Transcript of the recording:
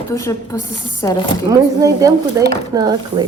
Дуже по СССР. Ми знайдемо, куди їх наклеїти.